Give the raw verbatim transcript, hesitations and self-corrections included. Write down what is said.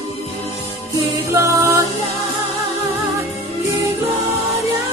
Que glória, que glória.